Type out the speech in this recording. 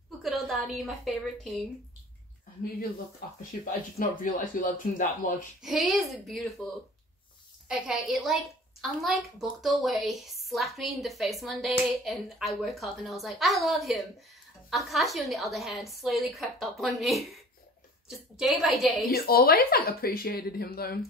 Fukurodani, my favorite king. I knew you loved Akashi, but I did not realize you loved him that much. He is beautiful. Okay, it like, unlike Bokuto where he slapped me in the face one day and I woke up and I was like, I love him. Akashi, on the other hand, slowly crept up on me. Just day by day. You always like appreciated him though.